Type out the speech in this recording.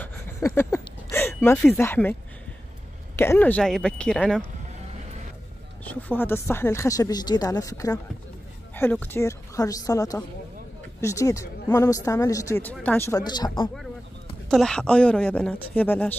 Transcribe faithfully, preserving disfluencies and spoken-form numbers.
ما في زحمة، كأنه جاي بكير أنا. شوفوا هذا الصحن الخشبي جديد على فكرة، حلو كتير، خرج سلطة، جديد، ما أنا مستعمل، جديد. تعال نشوف قديش حقه. طلع حقه يورو يا بنات، يا بلاش.